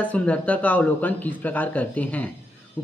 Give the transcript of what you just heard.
सुंदरता का अवलोकन किस प्रकार करते हैं?